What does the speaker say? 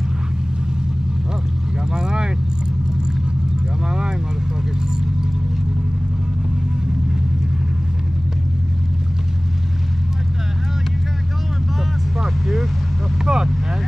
Oh, you got my line. You got my line, motherfuckers. What the hell you got going, boss? The fuck, dude? The fuck, man?